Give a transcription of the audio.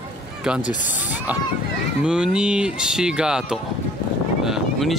ガンジス。あ、ムニシガート、うん、ムニ。